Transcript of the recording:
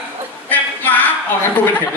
เห็บหมา เอางั้นกูเป็นเห็บ